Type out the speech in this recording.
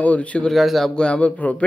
और उसी प्रकार से आपको यहाँ पर प्रॉफिट।